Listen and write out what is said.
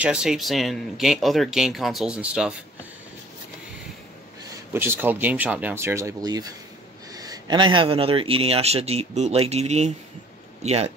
VHS tapes and other game consoles and stuff, which is called Game Shop downstairs, I believe. And I have another Inuyasha bootleg DVD. Yeah,